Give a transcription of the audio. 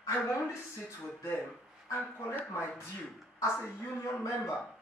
I will only sit with them and collect my due as a union member.